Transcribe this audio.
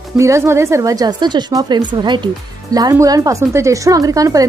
मिरजमध्ये सर्वात जास्त चष्मा फ्रेम्स व्हरायटी, लहान मुलांपासून ते ज्येष्ठ नागरिकांपर्यंत.